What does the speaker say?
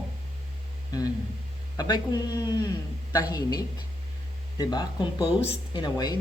Abay kung tahimik, 'di ba? Composed in a way.